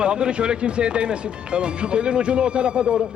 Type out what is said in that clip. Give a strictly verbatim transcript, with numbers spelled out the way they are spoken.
Kaldırın şöyle, kimseye değmesin. Tamam. Şu telin ucunu o tarafa doğru.